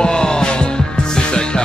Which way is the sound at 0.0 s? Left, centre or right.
Left.